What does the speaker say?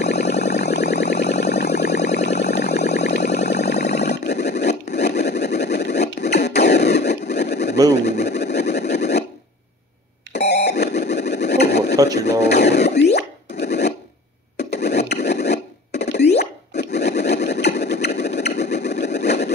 Boom. A little more touchy now.